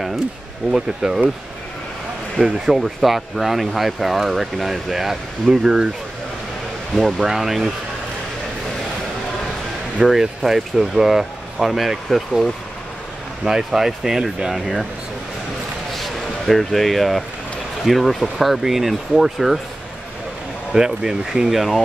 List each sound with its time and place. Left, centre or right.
0.7 s speech: centre
2.3 s speech: centre
7.2 s speech: centre
10.0 s speech: centre
13.5 s speech: centre
15.9 s a sound: centre
17.8 s speech: centre
20.7 s speech: centre